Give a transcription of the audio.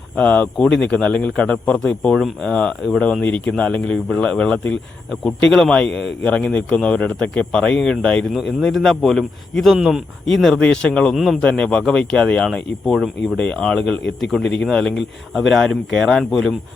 കൂടി നിൽക്കുന്ന അല്ലെങ്കിൽ കടൽപ്പുറത്ത് ഇപ്പോഴും ഇവിടെ വന്നിരിക്കുന്ന അല്ലെങ്കിൽ വെള്ളത്തിൽ കുട്ടികളുമായി ഇറങ്ങി നിൽക്കുന്നവരടുത്തൊക്കെ പറയുകയുണ്ടായിരുന്നു. എന്നിരുന്നാൽ പോലും ഇതൊന്നും ഈ നിർദ്ദേശങ്ങളൊന്നും തന്നെ വകവയ്ക്കാതെയാണ് ഇപ്പോഴും ഇവിടെ ആളുകൾ എത്തിക്കൊണ്ടിരിക്കുന്നത്. അല്ലെങ്കിൽ അവരാരും കയറാൻ പോലും